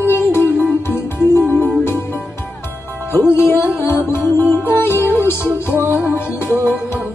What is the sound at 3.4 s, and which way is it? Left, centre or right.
Music, left.